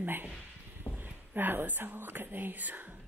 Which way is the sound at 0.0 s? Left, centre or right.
Right.